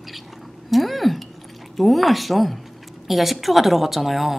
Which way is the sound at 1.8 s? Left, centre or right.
Centre.